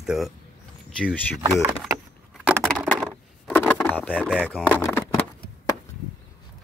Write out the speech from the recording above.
The juice, you're good. Pop that back on.